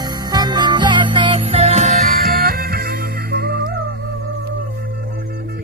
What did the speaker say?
แผ่นดินแยกแตกสลาย